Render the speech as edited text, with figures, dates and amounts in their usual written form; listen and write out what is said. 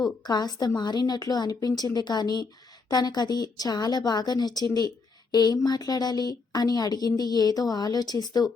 కాస్త మారినట్లు అనిపించింది. కానీ తనకది చాలా బాగా నచ్చింది. ఏం మాట్లాడాలి అని అడిగింది ఏదో ఆలోచిస్తూ.